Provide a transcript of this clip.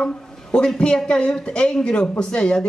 Och vill peka ut en grupp och säga det.